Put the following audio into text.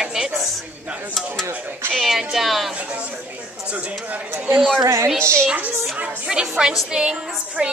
Magnets. And more pretty things, pretty French things, pretty.